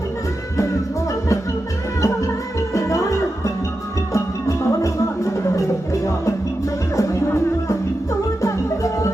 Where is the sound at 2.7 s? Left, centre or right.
Left.